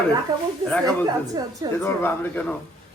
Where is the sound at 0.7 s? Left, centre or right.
Centre.